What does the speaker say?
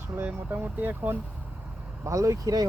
আসলে মোটামুটি এখন ভালোই খিরাই।